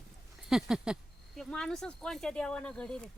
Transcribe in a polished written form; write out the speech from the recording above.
ते माणूसच कोणत्या देवानं घडेल.